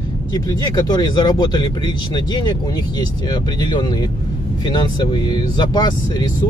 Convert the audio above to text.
Тип людей, которые заработали прилично денег, у них есть определенный финансовый запас, ресурс.